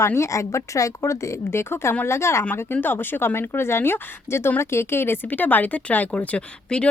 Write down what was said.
বানিয়ে একবার ট্রাই করে দেখো কেমন লাগে। আর আমাকে কিন্তু অবশ্যই কমেন্ট করে জানিও যে তোমরা কে কে এই রেসিপিটা বাড়িতে ট্রাই করেছো। ভিডিও।